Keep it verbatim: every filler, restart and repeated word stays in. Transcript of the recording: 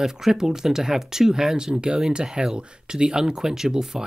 Crippled than to have two hands and go into hell, to the unquenchable fire.